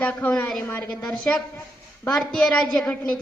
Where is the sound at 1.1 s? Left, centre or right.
Centre.